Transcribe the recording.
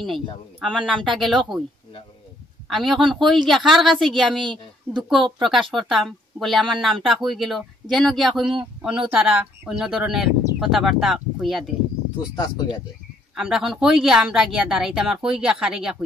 নাই, আমার নামটা গেল কই? আমি এখন কই গিয়া, কার কাছে গিয়া আমি দুঃখ প্রকাশ করতাম, বলে আমার নামটা কই গেল, যেন গিয়া কইমু, অন্য তারা অন্য ধরনের কথাবার্তা কইয়া দে। তুস্তাস কইয়া দে। আমরা এখন কই গিয়া আমরা গিয়া দাঁড়াইতাম, আর কই গিয়া কারে গিয়া কই।